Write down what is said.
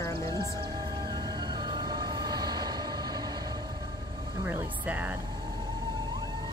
Theremins. I'm really sad.